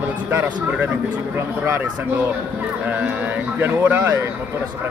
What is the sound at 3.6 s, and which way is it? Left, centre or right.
Speech, right.